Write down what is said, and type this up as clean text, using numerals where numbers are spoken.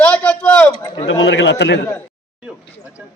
నాయకత్వం. ఇంత ముందరికి అత్తలేదు.